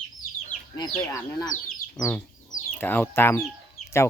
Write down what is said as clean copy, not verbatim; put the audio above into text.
แม่เคยอาบแนวนั้น ก็เอาตามเจ้า